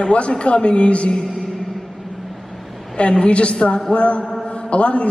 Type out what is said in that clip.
It wasn't coming easy. And we just thought, well, a lot of these